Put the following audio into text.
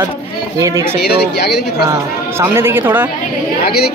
ये देख सकते हो। हाँ, सामने देखिए थोड़ा। आगे।